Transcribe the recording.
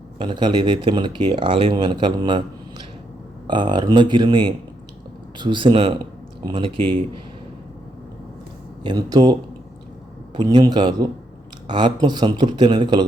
వెనకాల ఏదైతే మనకి ఆలయం వెనకాల ఉన్న ఆ అరుణగిరిని చూసిన మనకి ఎంతో పుణ్యం కాదు, ఆత్మ సంతృప్తి అనేది కలుగుతుంది.